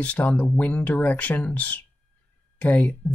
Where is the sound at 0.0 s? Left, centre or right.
Left.